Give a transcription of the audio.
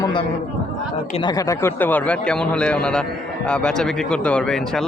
কেনাকাটা করতে পারবে আর কেমন হলে ওনারা বেচা বিক্রি করতে পারবে ইনশাল্লাহ।